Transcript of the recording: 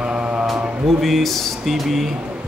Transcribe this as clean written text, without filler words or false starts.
Movies, TV.